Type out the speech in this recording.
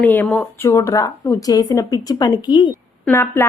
ఏమో చూడరా, నువ్వు చేసిన పిచ్చి పనికి నా ప్లాన్.